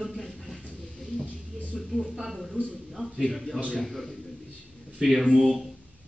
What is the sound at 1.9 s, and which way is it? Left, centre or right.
Speech, centre.